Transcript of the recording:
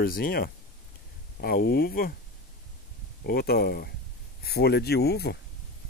Ó, a uva, outra folha de uva.